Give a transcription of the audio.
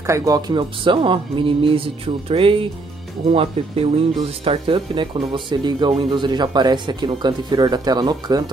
Ficar igual aqui minha opção, ó, Minimize to Tray, Run App Windows Startup, né? Quando você liga o Windows ele já aparece aqui no canto inferior da tela, no canto.